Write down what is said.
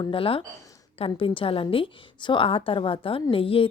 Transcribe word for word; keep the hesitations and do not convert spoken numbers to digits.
ఉండలా కనిపించాలండి. సో ఆ తర్వాత నెయ్యి.